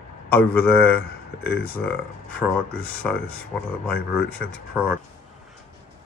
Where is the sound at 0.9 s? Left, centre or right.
Left.